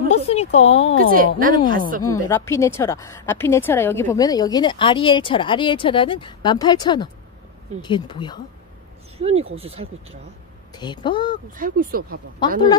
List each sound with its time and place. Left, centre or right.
0.1 s a sound: left
0.6 s speech: centre
1.1 s speech: right
2.0 s speech: centre
9.2 s speech: centre
10.8 s speech: centre
11.5 s speech: right
12.4 s speech: centre